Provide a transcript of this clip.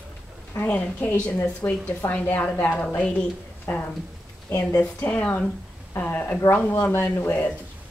I had an occasion this week to find out about a lady in this town, a grown woman with